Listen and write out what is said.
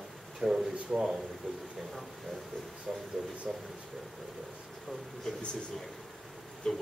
Terribly strong because you can't, right? But there'll be some constraint, I guess. But this is like the